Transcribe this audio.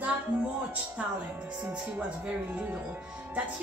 That much talent since he was very little that he